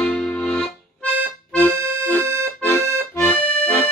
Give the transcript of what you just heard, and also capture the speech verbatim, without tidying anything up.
(no speech)